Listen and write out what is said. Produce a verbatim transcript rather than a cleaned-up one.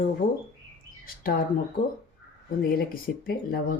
ಹೂವು, ಸ್ಟಾರ್ ಮೊಗ್ಗು, ಒಂದು ಏಲಕ್ಕಿ ಸಿಪ್ಪೆ, ಲವಂಗ.